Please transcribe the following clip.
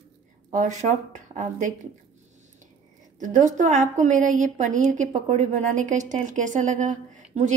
और सॉफ्ट, आप देख। तो दोस्तों आपको मेरा ये पनीर के पकौड़े बनाने का स्टाइल कैसा लगा मुझे।